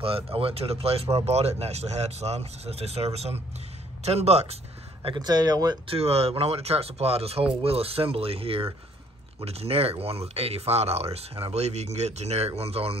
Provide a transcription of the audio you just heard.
But I went to the place where I bought it and actually had some since they service them. 10 bucks. I can tell you I went to, when I went to Tractor Supply, this whole wheel assembly here with a generic one was $85. And I believe you can get generic ones on